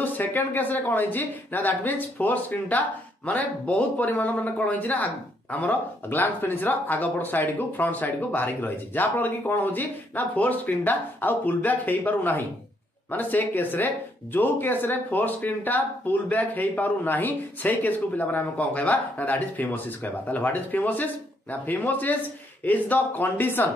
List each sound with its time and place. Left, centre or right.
0.0 s speech: left